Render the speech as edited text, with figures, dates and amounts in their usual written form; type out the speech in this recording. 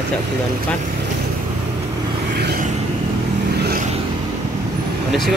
Sejak bulan 4. Kondisi.